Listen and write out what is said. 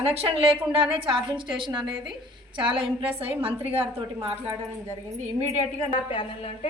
Connection లేకుండానే charging station అనేది చాలా ఇంప్రెస్ అయ్యి మంత్రి గారితో మాట్లాడడం జరిగింది. ఇమీడియట్గా నా ప్యానెల్ అంటే.